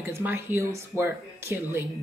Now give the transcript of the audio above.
Because my heels were killing.